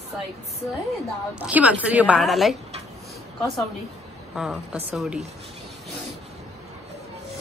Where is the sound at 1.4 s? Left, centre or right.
Centre.